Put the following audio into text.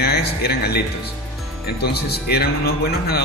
Eran atletas. Entonces eran unos buenos nadadores.